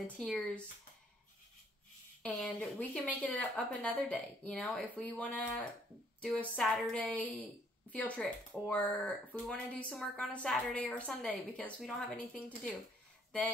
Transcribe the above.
The tears, and we can make it up another day. You know, if we want to do a Saturday field trip, or if we want to do some work on a Saturday or Sunday because we don't have anything to do, then.